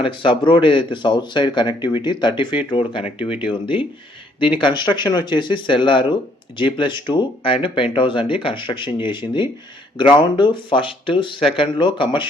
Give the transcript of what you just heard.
మనకి sub road ఏదైతే south side connectivity 30 feet road connectivity ఉంది. దీని కన్స్ట్రక్షన్ వచ్చేసి cellar, G+2 and pent house అండి కన్స్ట్రక్షన్ చేసింది. గ్రౌండ్ ఫస్ట్, సెకండ్లో కమర్షియల్.